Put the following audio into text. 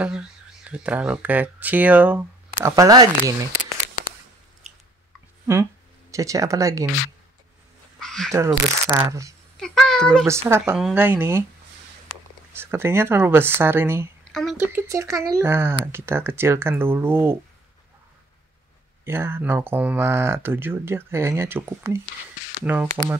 Ini terlalu kecil. Apalagi ini? Cece apalagi nih? Ini terlalu besar. Terlalu besar apa enggak ini? Sepertinya terlalu besar ini. Om Ikit kecilkan dulu. Nah, kita kecilkan dulu. Ya, 0,7 aja kayaknya cukup nih. 0,7.